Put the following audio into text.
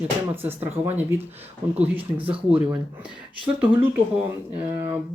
Тема — це страхування від онкологічних захворювань. 4 лютого.